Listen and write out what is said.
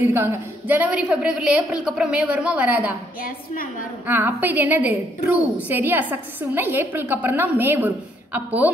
இருக்காங்க. ஜனவரி, பிப்ரவரி, ஏப்ரலுக்கு அப்புறம் மே வருமா வராதா? எஸ் மேம், வரும். அப்ப இது என்னது? ட்ரூ. சரியா? சக்சஸிவ்னா ஏப்ரலுக்கு அப்புறம் தான் மே வரும். அப்போ.